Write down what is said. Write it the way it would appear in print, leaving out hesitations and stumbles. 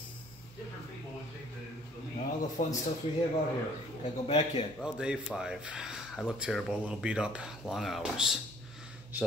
All the fun stuff we have out here. Gotta go back in. Well, day 5. I look terrible, a little beat up, long hours. So.